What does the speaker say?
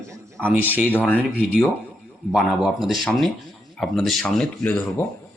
আমি সেই ধরনের ভিডিও বানাবো আপনাদের সামনে তুলে ধরবো।